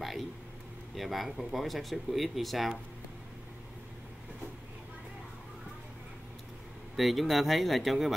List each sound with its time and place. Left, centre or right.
0.9 s speech: centre
7.0 s speech: centre